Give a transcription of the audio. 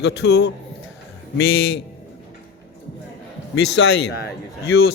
이거 to me sign. You.